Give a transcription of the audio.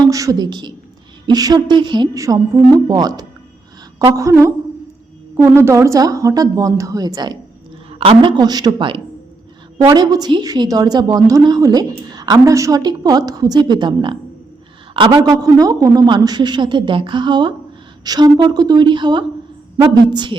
অংশ দেখি, ঈশ্বর দেখেন সম্পূর্ণ পথ। কখনো কোনো দরজা হঠাৎ বন্ধ হয়ে যায়, আমরা কষ্ট পাই, পরে বুঝি সেই দরজা বন্ধ না হলে আমরা সঠিক পথ খুঁজে পেতাম না। আবার কখনো কোনো মানুষের সাথে দেখা হওয়া, সম্পর্ক তৈরি হওয়া বা বিচ্ছেদ।